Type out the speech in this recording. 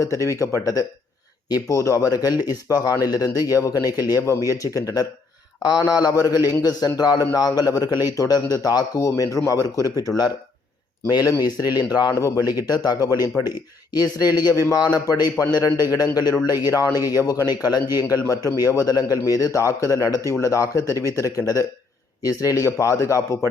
தெரிவிக்கப்பட்டது. இப்போது அவர்கள் இஸ்பஹானிலிருந்து ஏவுகணைகள் ஏவ முயற்சிக்கின்றனர். ஆனால் அவர்கள் எங்கு சென்றாலும் நாங்கள் அவர்களை தொடர்ந்து தாக்குவோம் என்றும் அவர் குறிப்பிட்டுள்ளார். மேலும் இஸ்ரேலின் இராணுவம் வெளியிட்ட தகவலின்படி இஸ்ரேலிய விமானப்படை 12 இடங்களில் உள்ள ஈரானிய ஏவுகணை களஞ்சியங்கள் மற்றும் ஏவுதளங்கள் மீது தாக்குதல் நடத்தியுள்ளதாக தெரிவித்திருக்கின்றது. இஸ்ரேலிய பாதுகாப்பு